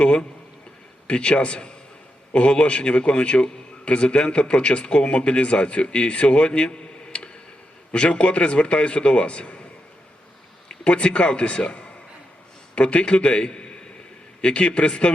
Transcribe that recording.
Під час оголошення виконуючого президента про часткову мобілізацію. І сьогодні вже вкотре звертаюся до вас. Поцікавтеся про тих людей, які представляють.